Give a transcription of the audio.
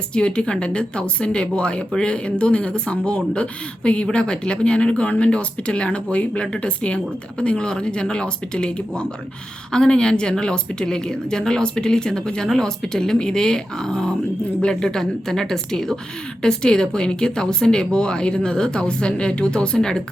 SGOT content 1000 above ആയപ്പോൾ എന്തോ നിങ്ങൾക്ക് സംഭവമുണ്ട്, അപ്പോൾ ഇവിടെ പറ്റില്ല. അപ്പോൾ ഞാനൊരു ഗവൺമെൻറ് ഹോസ്പിറ്റലിലാണ് പോയി ബ്ലഡ് ടെസ്റ്റ് ചെയ്യാൻ കൊടുത്തത്. അപ്പോൾ നിങ്ങൾ പറഞ്ഞു ജനറൽ ഹോസ്പിറ്റലിലേക്ക് പോകാൻ പറഞ്ഞു. അങ്ങനെ ഞാൻ ജനറൽ ഹോസ്പിറ്റലിലേക്ക് ചെന്നു. ജനറൽ ഹോസ്പിറ്റലിൽ ചെന്നപ്പോൾ ജനറൽ ഹോസ്പിറ്റലിലും ഇതേ ബ്ലഡ് തന്നെ ടെസ്റ്റ് ചെയ്തു. ടെസ്റ്റ് ചെയ്തപ്പോൾ എനിക്ക് 1000 എബോ ആയിരുന്നത് 2000 അടുക്ക.